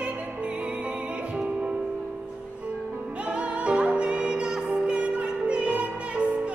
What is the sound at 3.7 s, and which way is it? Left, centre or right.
Music, centre.